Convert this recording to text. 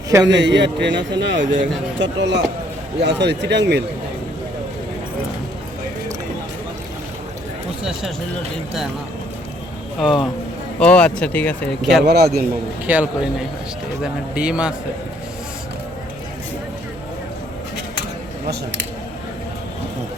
কেমনে ইয়া ট্রেন আছে না, ওই যে চট্টলা, সরি চিটাগং মিল। শেষ হইলো ডিমটা না। ও ও আচ্ছা ঠিক আছে, খেয়াল দিন বাবু, খেয়াল করি নাই ফার্স্টে, এখানে ডিম আছে। বসেন।